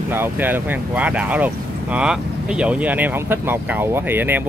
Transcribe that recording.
Là ok luôn em, quá đảo luôn. Đó, ví dụ như anh em không thích màu cầu thì anh em.